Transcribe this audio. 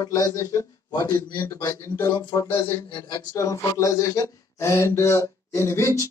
Fertilization, what is meant by internal fertilization and external fertilization, and in which